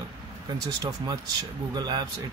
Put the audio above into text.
consist of much Google apps.